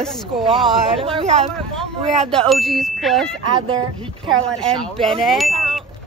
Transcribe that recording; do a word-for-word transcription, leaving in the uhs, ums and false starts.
Squad. We have we have the O Gs plus Adler, Caroline, and Bennett.